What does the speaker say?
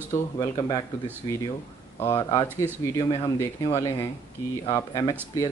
दोस्तों, welcome back to this video. और आज के इस वीडियो में हम देखने वाले हैं कि आप MX player.